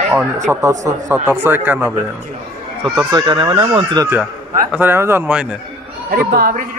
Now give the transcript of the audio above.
1791, 1791 ମାନେ ଆମେ ବଞ୍ଚି ନଥିବା। ସରି, ଆମେ ଜନ୍ମ ହେଇନେ। ଆରେ ବାପରେ।